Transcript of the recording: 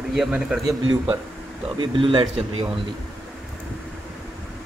ये मैंने कर दिया ब्लू पर, तो अभी ब्लू लाइट चल रही है ओनली।